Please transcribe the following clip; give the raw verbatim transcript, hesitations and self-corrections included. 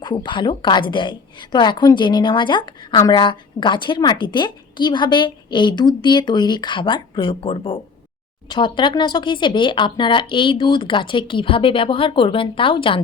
খুব ভালো কাজ দেয়। তো এখন জেনে নেওয়া যাক আমরা গাছের মাটিতে কিভাবে এই দুধ দিয়ে তৈরি খাবার প্রয়োগ করব। ছত্রাকনাশক হিসেবে আপনারা এই দুধ গাছে কিভাবে ব্যবহার করবেন তাও জানতে।